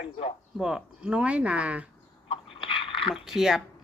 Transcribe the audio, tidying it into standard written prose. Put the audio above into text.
บ่น้อยนา มักเขียบ